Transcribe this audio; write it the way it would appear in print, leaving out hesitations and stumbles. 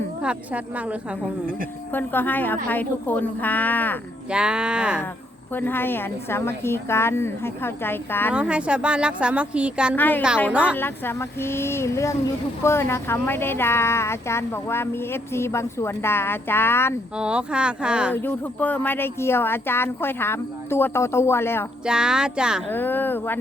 ภาพชัดมากเลยค่ะของหนู เพื่อนก็ให้อภัยทุกคนค่ะ จ้า เพื่อนให้อันสามัคคีกันให้เข้าใจกัน เนาะให้ชาวบ้านรักสามัคคีกัน ให้ คือเก่า ไทย เนาะ บ้านรักสามัคคีเรื่องยูทูบเบอร์นะคะไม่ได้ด่าอาจารย์บอกว่ามี FC บางส่วนด่าอาจารย์ อ๋อค่ะค่ะ เออยูทูบเบอร์ไม่ได้เกี่ยวอาจารย์ค่อยถามตัวต่อตัวแล้ว จ้าจ้า เออวัน